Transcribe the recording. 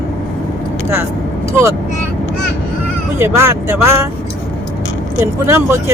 ก็โทษ ผู้ใหญ่บ้านแต่ว่า เป็นผู้นำบ่เข้